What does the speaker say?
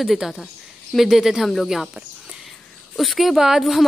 देता था, देते थे हम लोग यहाँ पर। उसके बाद वो।